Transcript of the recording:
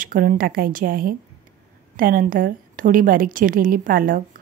करून टाकायची आहे. त्यानंतर थोडी बारीक चिरलेली पालक.